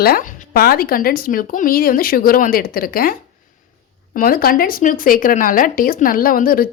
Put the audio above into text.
பாதி கண்டென்ஸ்ட் மில்க்கும் மீதி வந்து சுகரும் வந்து எடுத்திருக்கேன். நம்ம வந்து கண்டென்ஸ் மில்க் சேர்க்குறனால டேஸ்ட் நல்லா வந்து.